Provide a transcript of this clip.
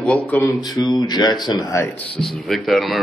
Welcome to Jackson Heights. This is Victor.